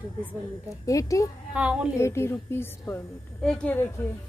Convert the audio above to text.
Rupees पर metre. 80? हाँ, only 80 rupees पर मीटर। एक ये देखिए।